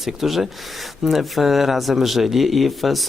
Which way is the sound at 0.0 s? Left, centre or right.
Centre.